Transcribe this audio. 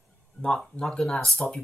Not gonna stop you.